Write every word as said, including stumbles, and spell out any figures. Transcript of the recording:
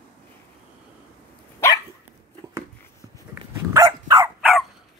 (no speech)